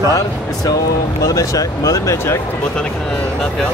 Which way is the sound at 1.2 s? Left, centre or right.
Left.